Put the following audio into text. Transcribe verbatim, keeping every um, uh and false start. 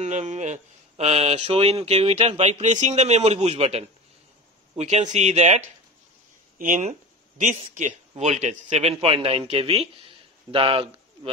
Um, uh, show in K V meter? By pressing the memory push button. We can see that in this voltage seven point nine K V, the